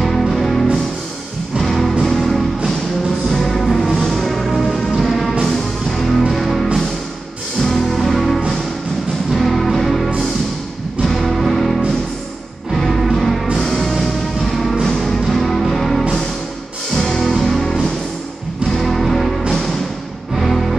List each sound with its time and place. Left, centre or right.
0.0 s music: centre
18.8 s music: centre